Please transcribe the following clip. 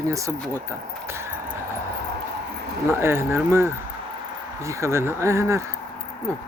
Субота. На Егнер. Ми їхали на Егнер. Ну,